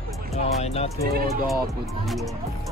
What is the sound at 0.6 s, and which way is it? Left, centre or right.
Speech, centre.